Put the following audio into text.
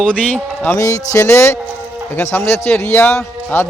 বৌদি, আমি ছেলে, এখানে সামনে যাচ্ছে রিয়া আর।